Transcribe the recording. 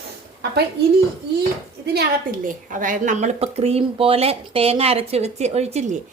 അപ്പം ഇനി ഈ ഇതിനകത്തില്ലേ, അതായത് നമ്മളിപ്പോൾ ക്രീം പോലെ തേങ്ങ അരച്ച് വെച്ച് ഒഴിച്ചില്ലേ,